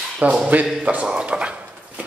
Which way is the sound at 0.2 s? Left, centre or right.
Right.